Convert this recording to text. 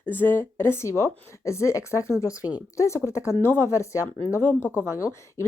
Z Resibo, z ekstraktem z brzoskwini. To jest akurat taka nowa wersja, w nowym opakowaniu i